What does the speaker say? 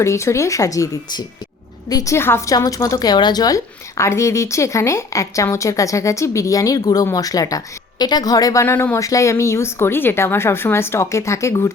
ছড়িয়ে ছড়িয়ে সাজিয়ে দিচ্ছি। দিচ্ছি হাফ চামচ মতো কেওড়া জল, আর দিয়ে দিচ্ছি এখানে 1 চামচের কাছাকাছি বিরিয়ানির গুঁড়ো মশলাটা। এটা ঘরে বানানো মশলাই আমি ইউজ করি, যেটা আমার সবসময় স্টকে থাকে, ঘুরতে।